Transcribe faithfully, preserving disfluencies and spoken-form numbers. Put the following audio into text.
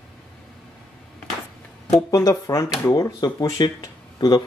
Open the front door, so push it to the